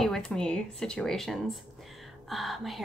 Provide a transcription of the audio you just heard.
With me situations. My hair.